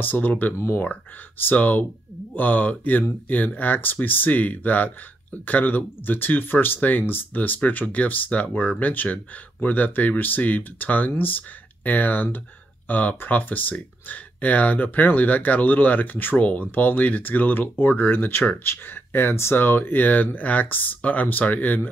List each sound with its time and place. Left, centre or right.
0.0 s speech: left
0.6 s speech: left
1.4 s speech: left